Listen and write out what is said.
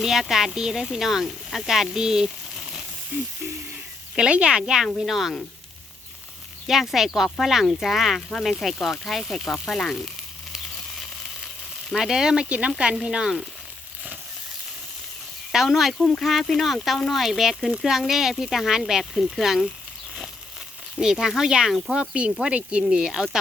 นี่อากาศดีเลยพี่น้อง อากาศดี ก็เลยอยากย่างพี่น้อง ย่างไส้กรอกฝรั่งจ้า บ่แม่นไส้กรอกไทย ไส้กรอกฝรั่ง มาเด้อ มากินนำกันพี่น้อง เตาน้อยคุ้มค่าพี่น้อง เตาน้อยแบกขึ้นเครื่องเด้ พี่ทหารแบกขึ้นเครื่อง นี่ถ้าเฮาย่างพอปิ้งพอได้กินนี่ เอาเตา